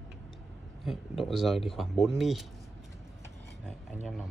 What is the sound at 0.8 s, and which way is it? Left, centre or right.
Speech, centre.